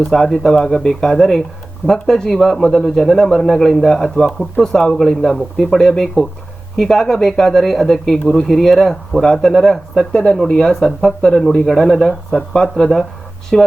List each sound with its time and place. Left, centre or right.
0.0 s speech: centre
4.3 s speech: centre